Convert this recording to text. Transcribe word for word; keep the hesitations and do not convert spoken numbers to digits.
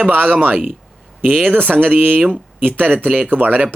ഭാഗമായി ഏത് സംഗതിയെയും ഇത്തരത്തിലേക്ക് വളരെ.